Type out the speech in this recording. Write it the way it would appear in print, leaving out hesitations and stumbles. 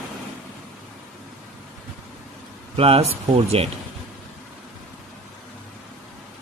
Plus 4z।